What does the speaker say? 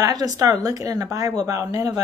I just started looking in the Bible about Nineveh.